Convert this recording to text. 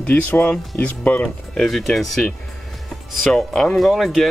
This one is burnt, as you can see. So I'm gonna get